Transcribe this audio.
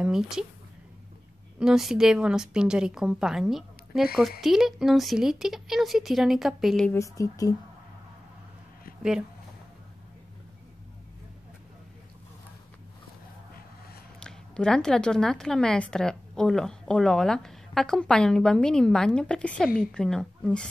Amici, non si devono spingere i compagni, nel cortile non si litiga e non si tirano i capelli e i vestiti. Vero. Durante la giornata la maestra o Lola accompagnano i bambini in bagno perché si abituino in